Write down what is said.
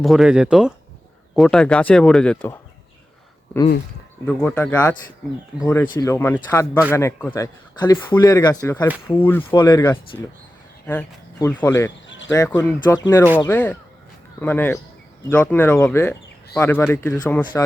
ভরে যেত, গোটা গাছে ভরে যেত। তো গোটা গাছ ভরেছিল, মানে ছাদ বাগান এক কথায়। খালি ফুলের গাছ ছিল, খালি ফুল ফলের গাছ ছিল, হ্যাঁ, ফুল ফলের। তো এখন যত্নের অভাবে, মানে যত্নের অভাবে পারিবারিক কিছু সমস্যা।